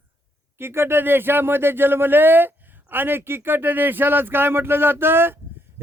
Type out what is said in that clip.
किकट देशामध्ये जन्मले आणि किकट देशालाच काय म्हटलं जातं?